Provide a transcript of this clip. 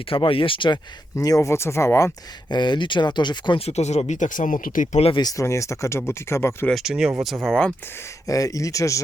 Jabuticaba jeszcze nie owocowała. Liczę na to, że w końcu to zrobi. Tak samo tutaj po lewej stronie jest taka jabuticaba, która jeszcze nie owocowała. I liczę, że